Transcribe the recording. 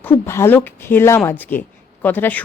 খুব ভালো খেলাম আজকে, কথাটা।